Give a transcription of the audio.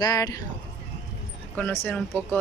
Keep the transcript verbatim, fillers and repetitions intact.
Lugar, conocer un poco.